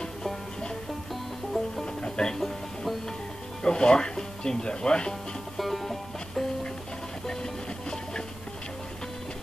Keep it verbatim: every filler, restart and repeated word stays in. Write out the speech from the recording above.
I think. So far, seems that way.